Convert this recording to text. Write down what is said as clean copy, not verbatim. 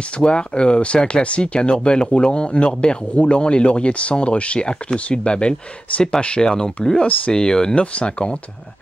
Histoire, c'est un classique, un Norbert Rouland, Les Lauriers de Cendre chez Actes Sud Babel. C'est pas cher non plus, hein, c'est 9,50.